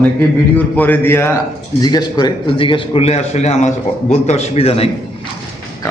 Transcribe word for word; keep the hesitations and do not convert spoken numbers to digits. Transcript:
অনেকে ভিডিওর পরে দিয়া জিজ্ঞেস করে, তো জিজ্ঞেস করলে আসলে আমার বলতে অসুবিধা নাই।